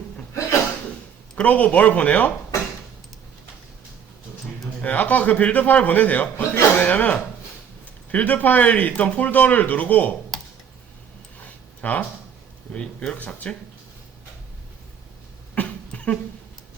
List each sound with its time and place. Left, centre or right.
1.4 s a man's voice: centre
4.8 s a man's voice: left
6.3 s a man's voice: left
6.7 s a man's voice: left
11.3 s a sound: left
12.7 s speech: centre
15.5 s cough: centre